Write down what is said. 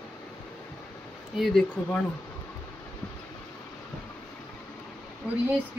ये देखो बाणो, और ये इसकी।